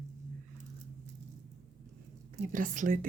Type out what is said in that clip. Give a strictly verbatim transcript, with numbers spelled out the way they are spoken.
І браслети.